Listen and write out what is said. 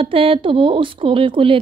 है तो वो उस कोरल को ले।